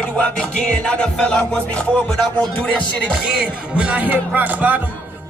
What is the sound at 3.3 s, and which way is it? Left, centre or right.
Speech, centre.